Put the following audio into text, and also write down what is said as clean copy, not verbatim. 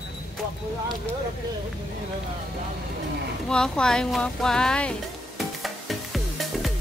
งัวควายงัวควาย